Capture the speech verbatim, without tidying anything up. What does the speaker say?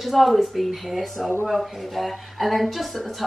Has always been here, so we're okay there. And then just at the top.